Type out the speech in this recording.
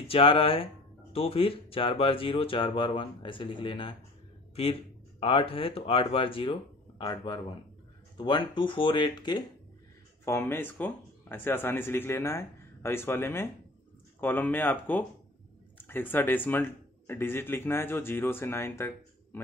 4 आए तो फिर 4 बार 0 4 बार 1 ऐसे लिख लेना है। फिर 8 है तो 8 बार 0 8 बार 1, तो 1 2 4 8 के फॉर्म में इसको ऐसे आसानी से लिख लेना है। और इस वाले में कॉलम में आपको हेक्साडेसिमल डिजिट लिखना है जो 0 से 9 तक।